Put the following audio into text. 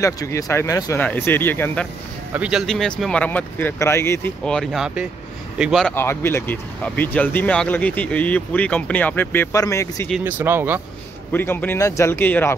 लग चुकी है शायद, मैंने सुना है इस एरिया के अंदर। अभी जल्दी में इसमें मरम्मत कराई गई थी और यहाँ पे एक बार आग भी लगी थी। अभी जल्दी में आग लगी थी। ये पूरी कंपनी, आपने पेपर में किसी चीज़ में सुना होगा, पूरी कंपनी ना जल के ये राख।